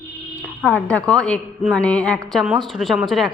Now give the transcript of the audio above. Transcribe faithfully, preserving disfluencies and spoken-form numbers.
আর দেখো এক মানে এক চামচ, ছোটো চামচের এক।